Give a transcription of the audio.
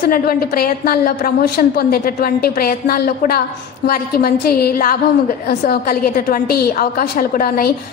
చేస్తున్నటువంటి ప్రయత్నాల్లో ప్రమోషన్ పొందేటటువంటి ప్రయత్నాల్లో కూడా వారికి మంచి లాభం కలిగేటటువంటి అవకాశాలు కూడా ఉన్నాయి.